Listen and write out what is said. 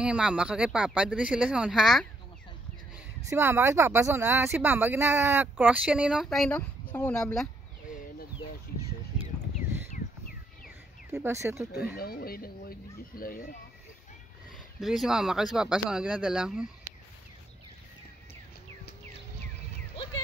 Mama kay Papa diri sila sa ha? Si Mama kay Papa sa una, si Mama gina cross yan no, tayo no. Sa una bla. Di ba siya to? Diri si Mama kay Papa sa una ginadala ko.